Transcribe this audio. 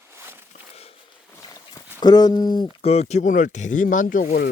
그런 그 기분을 대리만족을.